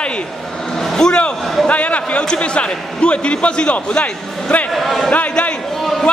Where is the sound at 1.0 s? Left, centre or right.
Centre.